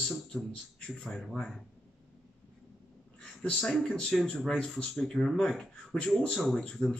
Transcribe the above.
Symptoms should fade away. The same concerns were raised for Speakery Remote, which also works within